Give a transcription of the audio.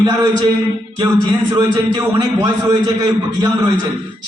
মহিলা রয়েছেন, কেউ জেন্টস রয়েছেন, কেউ অনেক বয়স রয়েছে, কেউ ইয়াং রয়েছেন।